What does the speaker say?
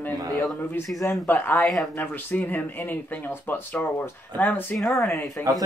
In the other movies he's in, but I have never seen him in anything else but Star Wars, and I haven't seen her in anything either.